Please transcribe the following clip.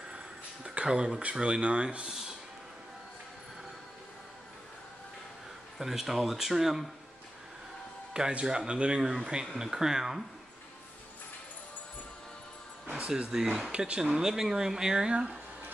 The color looks really nice. Finished all the trim. Guys are out in the living room painting the crown. This is the kitchen living room area.